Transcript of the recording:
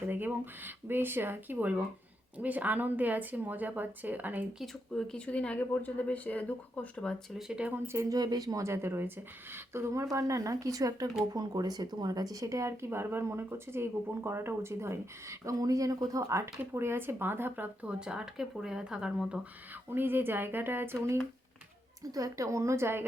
থাকে এবং বেশ কী বলবো, বেশ আনন্দে আছে, মজা পাচ্ছে। মানে কিছুদিন আগে পর্যন্ত বেশ দুঃখ কষ্ট পাচ্ছিলো, সেটা এখন চেঞ্জ হয়ে বেশ মজাতে রয়েছে। তো তোমার পার্টনার না কিছু একটা গোপন করেছে তোমার কাছে, সেটা আর কি বারবার মনে করছে যে এই গোপন করাটা উচিত হয়নি, এবং উনি যেন কোথাও আটকে পড়ে আছে, বাধাপ্রাপ্ত হচ্ছে, আটকে পড়ে থাকার মতো। উনি যে জায়গাটা আছে, উনি তো একটা অন্য জায়গা।